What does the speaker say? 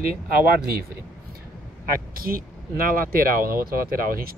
ao ar livre. Aqui na lateral, na outra lateral, a gente